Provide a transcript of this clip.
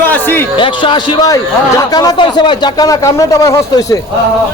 180 ভাই। জাকানা কইছে ভাই, জাকানা কামনাটা ভাই হস্ত হইছে।